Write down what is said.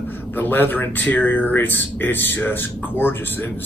The leather interior, it's just gorgeous. And